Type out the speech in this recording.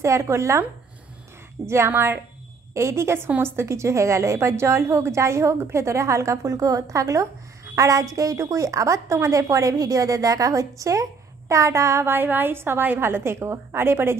Share করলাম যে আমার এই দিকে সমস্ত কিছু হয়ে গেল। এবার জল হোক যাই হোক, ভেতরে হালকা ফুলকো থাকলো। আর আজকে এইটুকুই, আবার তোমাদের পরে ভিডিওতে দেখা হচ্ছে। Tata, bye bye, সবাই ভালো থেকো। আর এবারে।